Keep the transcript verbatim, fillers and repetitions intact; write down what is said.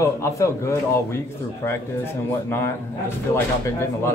I felt good all week through practice and whatnot. I just feel like I've been getting a lot